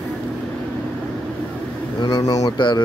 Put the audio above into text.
I don't know what that